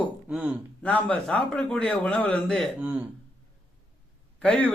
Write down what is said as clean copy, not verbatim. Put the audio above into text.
நாம் சாப்பிடக்கூடிய உணவுலேருந்து கழிவு.